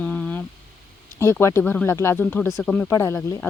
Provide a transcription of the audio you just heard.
एक वाटी भरून लागलं, अजून थोडंसं कमी पडायला लागले.